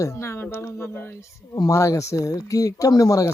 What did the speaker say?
না, আমার বাবা মা মারা গেছে। মারা গেছে। কি কেমনে মারা গেছে?